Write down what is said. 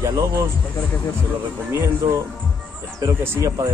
Villalobos, se lo recomiendo. Espero que siga para